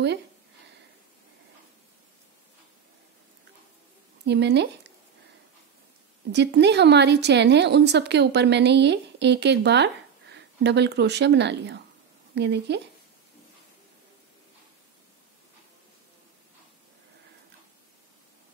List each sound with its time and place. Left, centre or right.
4.3 s a woman's voice: right
6.3 s a woman's voice: right